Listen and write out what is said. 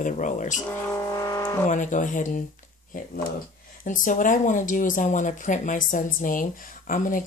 The rollers. I want to go ahead and hit load. And so what I want to do is I want to print my son's name. I'm going to